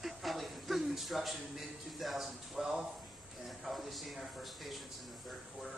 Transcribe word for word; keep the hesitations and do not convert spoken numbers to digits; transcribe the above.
Uh, probably complete construction mid two thousand twelve, and probably seeing our first patients in the third quarter.